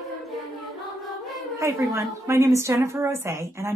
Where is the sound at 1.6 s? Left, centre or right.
Right.